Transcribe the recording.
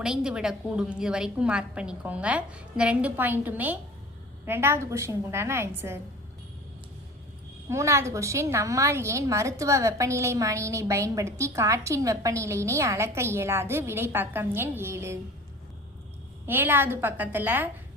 உடைந்து விடக்கூடும். இது வரைக்கும் மார்க் பண்ணிக்கோங்க. இந்த ரெண்டு பாயிண்ட்டுமே ரெண்டாவது கொஸ்டினுக்கு உண்டான ஆன்சர். மூணாவது கொஸ்டின், நம்மால் ஏன் மருத்துவ வெப்பநிலை மானியினை பயன்படுத்தி காற்றின் வெப்பநிலையினை அளக்க இயலாது? விடை பக்கம் எண் 7. ஏழாவது பக்கத்தில்.